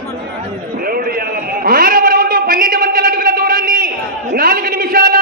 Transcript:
ఆరవ రౌండ్ 1200 అడుగుల దూరాన్ని 4 నిమిషాల.